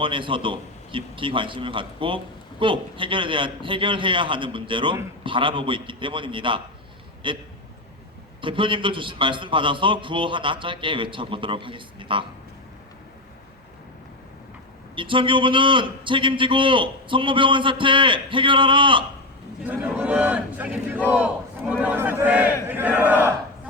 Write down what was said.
병원에서도 깊이 관심을 갖고 꼭 해결해야 하는 문제로 바라보고 있기 때문입니다. 예, 대표님들 주신 말씀 받아서 구호 하나 짧게 외쳐보도록 하겠습니다. 인천교구는 책임지고 성모병원 사태 해결하라! 인천교구는 책임지고 성모병원 사태 해결하라!